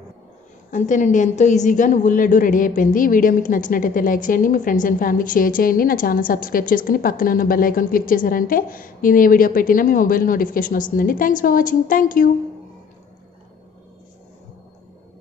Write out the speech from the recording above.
అంతేనండి, ఎంతో ఈజీగా నువ్వుల లడ్డు రెడీ అయిపోయింది. ఈ వీడియో మీకు నచ్చినట్టయితే లైక్ చేయండి, మీ ఫ్రెండ్స్ అండ్ ఫ్యామిలీకి షేర్ చేయండి. నా ఛానల్ సబ్స్క్రైబ్ చేసుకుని పక్కన ఉన్న bell icon click చేశారంటే నేను ఏ వీడియో పెట్టినా మీ మొబైల్ నోటిఫికేషన్ వస్తుందండి. Thanks for watching. Thank you.